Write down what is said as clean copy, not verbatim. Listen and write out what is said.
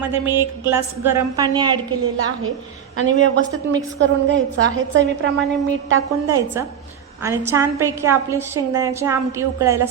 मध्ये मी एक ग्लास गरम पाणी ॲड केलेलं आहे आणि व्यवस्थित मिक्स करून घ्यायचं आहे. चवीप्रमाणे मीठ टाकून द्यायचं आणि छानपैकी आपली शेंगदाण्याची आमटी उकळायला.